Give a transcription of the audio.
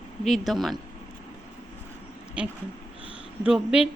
বিদ্যমান। এখন দ্রব্যের।